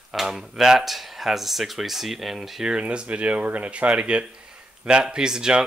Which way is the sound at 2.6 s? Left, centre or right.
Right.